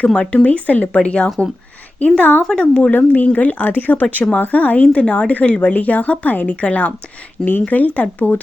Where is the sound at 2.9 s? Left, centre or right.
Left.